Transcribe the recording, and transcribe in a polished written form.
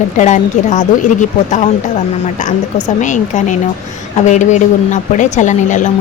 కట్టడానికి రాదు, ఇరిగిపోతూ ఉంటుంది అన్నమాట. అందుకోసమే ఇంకా నేను ఆ వేడివేడిగా ఉన్నప్పుడే చల్ల నీళ్ళలో.